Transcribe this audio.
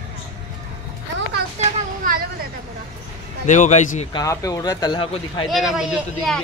वो कब का वो मालूम रहता पूरा। देखो गाइस ये कहाँ पे उड़ रहा है, तलहा को दिखाई दे रहा है, मुझे तो दिख।